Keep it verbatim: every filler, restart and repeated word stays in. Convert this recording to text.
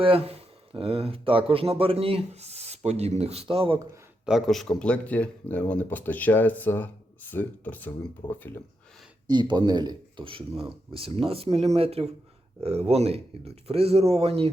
Е, Також на барні з подібних вставок, також в комплекті е, вони постачаються з торцевим профілем. І панелі товщиною вісімнадцять міліметрів, вони йдуть фрезеровані.